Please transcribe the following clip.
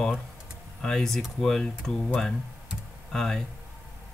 For I is equal to 1, I.